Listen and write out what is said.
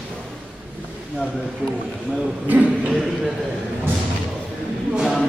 Vabbè, tu, me lo.